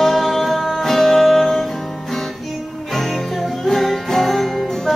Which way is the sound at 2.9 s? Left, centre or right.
Centre.